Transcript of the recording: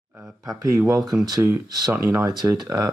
Papy, welcome to Sutton United.